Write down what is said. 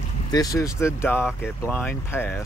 This is the dock at Blind Pass.